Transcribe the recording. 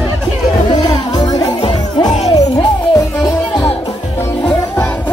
Kick it up. Hey, hey, kick it up.